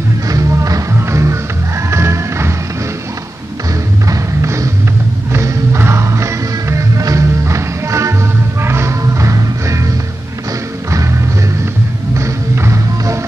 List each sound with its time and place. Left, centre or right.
0.3 s music: right
4.1 s music: right
12.2 s music: right